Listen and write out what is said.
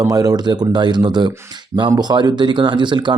അവിടത്തേക്കുണ്ടായിരുന്നത്. ഇമാം ബുഖാരി ഉദ്ധരിക്കുന്ന ഹദീസിൽ കാണാം.